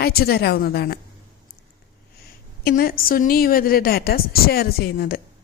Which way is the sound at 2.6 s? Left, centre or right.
Left.